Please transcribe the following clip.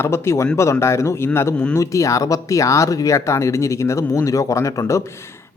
369 ഉണ്ടായിരുന്നു. ഇന്നത് 366 രൂപയായിട്ടാണ് ഇടിഞ്ഞിരിക്കുന്നത്. 3 രൂപ കുറഞ്ഞിട്ടുണ്ട്.